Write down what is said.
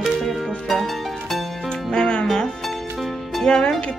Pour ça. Même un masque. Il y a même qui